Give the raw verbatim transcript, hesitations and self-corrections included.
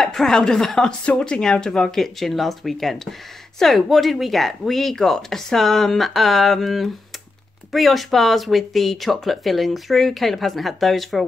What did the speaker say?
Proud of our sorting out of our kitchen last weekend. So what did we get? We got some um, brioche bars with the chocolate filling through. Caleb hasn't had those for a